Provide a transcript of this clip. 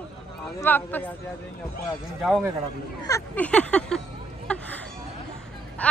वापस। जाओगे।